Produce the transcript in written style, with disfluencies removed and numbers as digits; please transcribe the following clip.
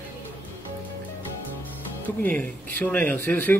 特に希少な野生生